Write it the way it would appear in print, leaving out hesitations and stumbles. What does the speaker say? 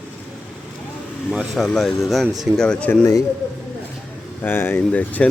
மாஷா அல்லாஹ், இதுதான் சிங்கார சென்னை. இந்த சென்னை.